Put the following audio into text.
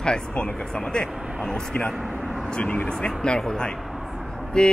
S4 のお客様で、お好きなチューニングですね。なるほど。はい。で、